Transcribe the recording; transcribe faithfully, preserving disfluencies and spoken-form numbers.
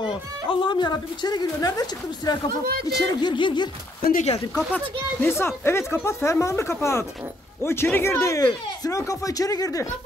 Allah'ım yarabbim, içeri giriyor. Nereden çıktı bu siren kafa? İçeri gir gir gir. Ben de geldim, kapat. Nisa evet kapat, fermuarını kapat. O içeri girdi. Siren kafa içeri girdi.